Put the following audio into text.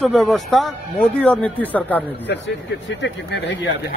व्यवस्था मोदी और नीतीश सरकार ने दी। सर, सीटें कितने रहेगी आप यहाँ?